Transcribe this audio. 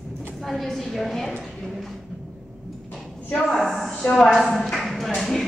Can you see your hand? Show us, show us.